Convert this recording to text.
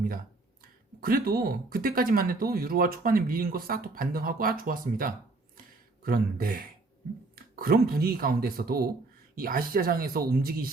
그래도 그때까지만 해도 유로화 초반에 밀린 거 싹 또 반등하고 아주 좋았습니다. 그런데 그런 분위기 가운데서도 이 아시아장에서 움직이기